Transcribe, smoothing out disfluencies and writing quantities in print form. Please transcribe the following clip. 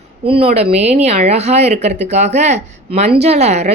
உன்னோட மேனி அழகாக இருக்கிறதுக்காக மஞ்சளை.